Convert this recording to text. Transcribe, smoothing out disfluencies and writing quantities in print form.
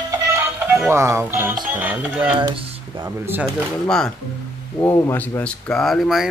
Wow, keren sekali guys. Kita ambil saja teman-teman. Wow, masih banyak sekali mainan.